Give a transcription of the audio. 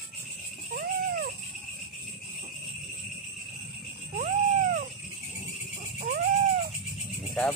Bisa.